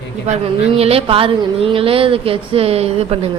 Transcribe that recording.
இங்க பாருங்க, நீங்களே பாருங்க, நீங்களே இதுக்கு வச்சு இது பண்ணுங்க.